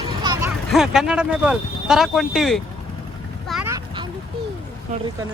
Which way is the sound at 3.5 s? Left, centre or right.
Centre.